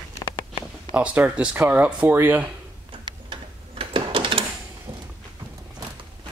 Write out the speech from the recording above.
I'll start this car up for you.